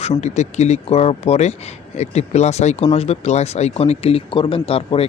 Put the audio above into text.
অপশনটিতে ক্লিক করার পরে একটি প্লাস আইকন আসবে, প্লাস আইকনে ক্লিক করবেন। তারপরে।